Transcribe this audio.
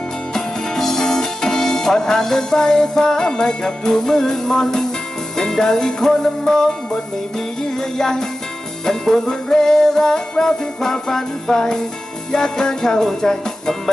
อ่อนอ่านเดินไปฟ้าไม่กลับดูมืดมน เป็นดังอีกคนน้ำมองบนไม่มีเยื่อใย มันปวดรุนเรรักเราคือความฝันใฝ่ยากเกินเข้าใจทำไม